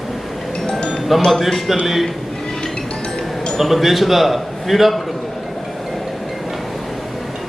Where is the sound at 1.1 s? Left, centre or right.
Centre.